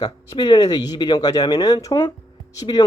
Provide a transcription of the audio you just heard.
그러니까 11년에서 21년까지 하면은 총 11년.